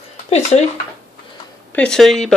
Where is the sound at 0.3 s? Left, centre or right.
Left.